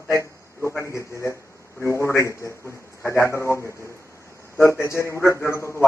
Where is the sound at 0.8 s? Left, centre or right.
Left.